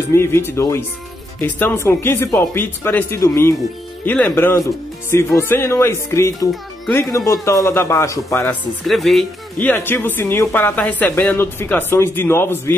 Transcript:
2022. Estamos com 15 palpites para este domingo. E lembrando, se você ainda não é inscrito, clique no botão lá abaixo para se inscrever e ative o sininho para estar recebendo as notificações de novos vídeos.